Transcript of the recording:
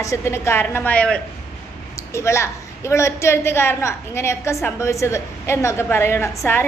നാശത്തിന് കാരണമായവൾ ഇവളാ, ഇവൾ ഒറ്റയൊരുത്തി കാരണമാണ് ഇങ്ങനെയൊക്കെ സംഭവിച്ചത് എന്നൊക്കെ പറയണം.